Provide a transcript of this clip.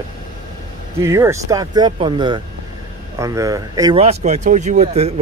Dude, you are stocked up on the. Hey Roscoe, I told you what